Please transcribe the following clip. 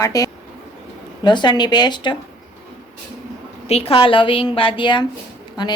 માટે લસણની પેસ્ટ, તીખા, લવિંગ, બાદિયા અને.